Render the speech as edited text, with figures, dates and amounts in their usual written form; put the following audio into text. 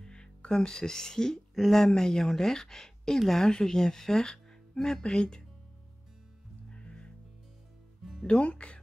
Comme ceci, la maille en l'air, et là, je viens faire ma bride. Donc,